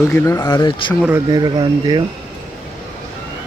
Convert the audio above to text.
여기는 아래층으로 내려가는데요.